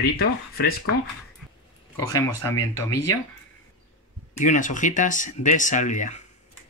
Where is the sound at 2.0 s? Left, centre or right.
Centre.